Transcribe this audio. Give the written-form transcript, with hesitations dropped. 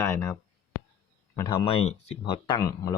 ได้นะครับ มันทำให้สิ่งเราตั้งของเรา